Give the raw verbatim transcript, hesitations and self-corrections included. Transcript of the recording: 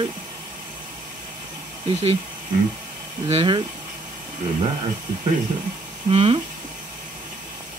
You see? Hmm? Does that hurt? Yeah, Hmm?